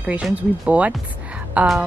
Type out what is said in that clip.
Decorations we bought.